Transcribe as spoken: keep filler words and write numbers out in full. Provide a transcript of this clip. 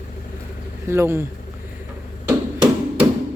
ลง